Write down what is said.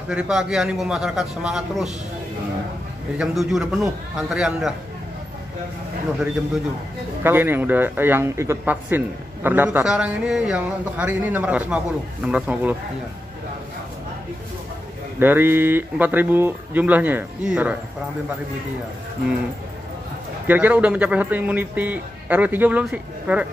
Dari pagi animo masyarakat semangat terus. Dari jam 7 udah penuh antrian dah. Penuh dari jam 7. Kalau ini yang ikut vaksin terdaftar. Sekarang ini yang untuk hari ini 650. 650. Iya. Dari 4.000 jumlahnya ya? Iya, kurang lebih 4.000 itu ya. Kira-kira udah mencapai herd immunity RW 3 belum sih, Pak?